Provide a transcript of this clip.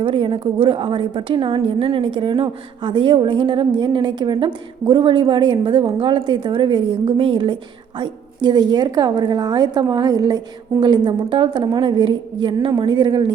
எனக்கு குரு. அவரைப் பற்றி நான் என்ன நினைக்கிறேனோ அதையே உலகினரும் ஏன் நினைக்க வேண்டும்? குரு வழிபாடு என்பது வங்காளத்தைத் தவிர வேறு எங்குமே இல்லை. இதை ஏற்க அவர்கள் ஆயத்தமாக இல்லை. உங்கள் இந்த முட்டாள்தனமான வெறி. என்ன மனிதர்கள்.